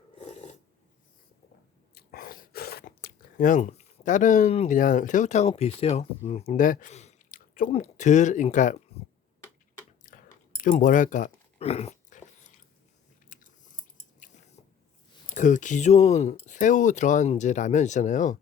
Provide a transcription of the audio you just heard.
그냥 다른 그냥 새우탕하고 비슷해요. 근데 조금 덜, 그러니까 좀 뭐랄까, 그 기존 새우 들어간 이제 라면 있잖아요.